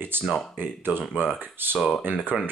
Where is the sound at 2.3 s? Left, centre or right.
Centre.